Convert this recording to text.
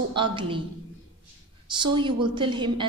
Ugly. So you will tell him.